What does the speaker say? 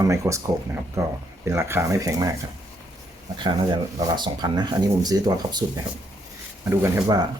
Microscope นะครับ ก็เป็นราคาไม่แพงมากครับ ราคาน่าจะราวๆ2,000นะ อันนี้ผมซื้อตัวท็อปสุดนะครับ มาดูกันครับว่า